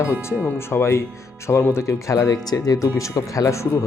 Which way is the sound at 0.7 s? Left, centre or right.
Left.